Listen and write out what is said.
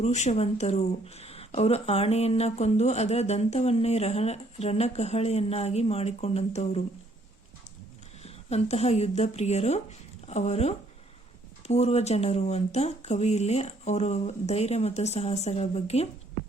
ಪೌರುಷವಂತರು. ಅವರು ಆನೆಯನ್ನ ಕೊಂದು ಅದರ ದಂತವನ್ನೇ ರಣಕಹಳೆಯನ್ನಾಗಿ ಮಾಡಿಕೊಂಡಂಥವರು. ಅಂತಹ ಯುದ್ಧ ಪ್ರಿಯರು ಅವರು ಪೂರ್ವಜನರು ಅಂತ ಕವಿ ಇಲ್ಲಿ ಅವರು ಧೈರ್ಯ ಮತ್ತು ಸಾಹಸಗಳ ಬಗ್ಗೆ.